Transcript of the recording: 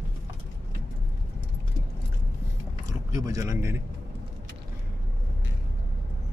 Teruk juga jalan dia ni.